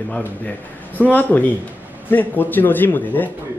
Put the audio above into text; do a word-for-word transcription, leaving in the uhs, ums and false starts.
もあるんで、その後にね、こっちのジムでね。